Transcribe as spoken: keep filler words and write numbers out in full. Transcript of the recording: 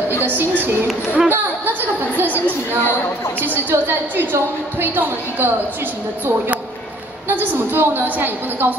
一个心情。那那这个粉丝的心情呢，其实就在剧中推动了一个剧情的作用。那这什么作用呢？现在也不能告诉。